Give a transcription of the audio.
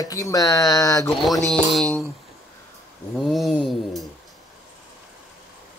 Kima, good morning. Ooh.